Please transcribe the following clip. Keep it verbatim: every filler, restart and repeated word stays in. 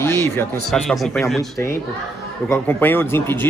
Lívia, tem os caras que eu acompanho há muito tempo. Eu acompanho o Desimpedidos.